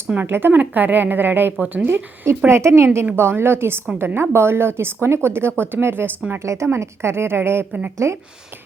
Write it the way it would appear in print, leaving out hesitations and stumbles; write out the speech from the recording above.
వేసుకున్నట్లయితే మనకి కర్రీ అనేది రెడీ అయిపోతుంది. ఇప్పుడైతే నేను దీన్ని బౌల్లో తీసుకుంటున్నా. బౌల్లో తీసుకొని కొద్దిగా కొత్తిమీర వేసుకున్నట్లయితే మనకి కర్రీ రెడీ అయిపోయినట్లే.